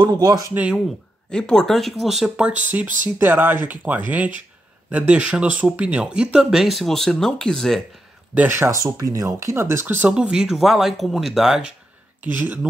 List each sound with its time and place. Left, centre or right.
0.1 s speech: right
1.3 s speech: centre
2.7 s speech: right; by 7.8 s centre
8.4 s speech: right
10.0 s speech: centre
12.3 s speech: right